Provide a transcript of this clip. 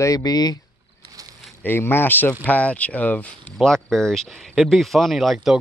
They be a massive patch of blackberries. It'd be funny, like they'll